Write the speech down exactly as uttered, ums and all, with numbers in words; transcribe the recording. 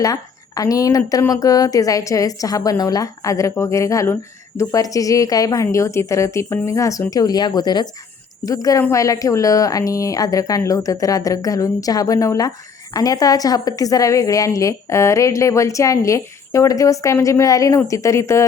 आणि नंतर मग ते जायच्या वेळेस चहा बनवला अद्रक वगैरे घालून. दुपारची जी काही भांडी होती तर ती पण मी घासून ठेवली अगोदरच. दूध गरम व्हायला ठेवलं आणि अद्रक आणलं होतं तर अद्रक घालून चहा बनवला. आणि आता चहापत्ती जरा वेगळी आणली, रेड लेबलची आणली. एवढे दिवस काय म्हणजे मिळाली नव्हती, तर इथं.